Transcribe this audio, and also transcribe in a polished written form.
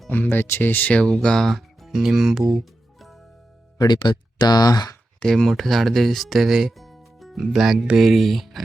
आंब्याचे शेवगा, निंबू, कढीपत्ता, ते मोठं झाड दिसतंय ते ब्लॅकबेरी.